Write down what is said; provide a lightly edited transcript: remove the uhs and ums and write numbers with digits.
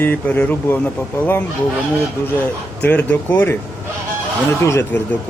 Перерубував напополам, бо вони дуже твердокорі. Вони дуже твердокорі.